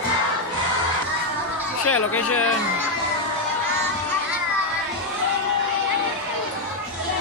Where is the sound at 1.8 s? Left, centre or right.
Left.